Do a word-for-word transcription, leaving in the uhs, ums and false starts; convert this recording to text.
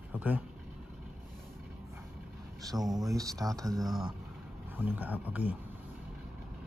Okay. So we start the Fonic app again.